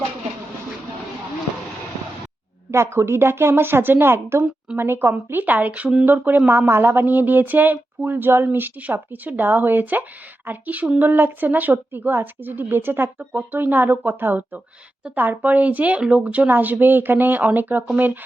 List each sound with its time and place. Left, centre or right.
2.6 s speech: right
5.3 s speech: right